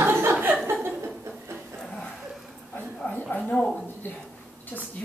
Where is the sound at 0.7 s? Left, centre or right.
Right.